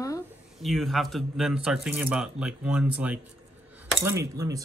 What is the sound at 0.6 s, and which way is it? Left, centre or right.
Speech, centre.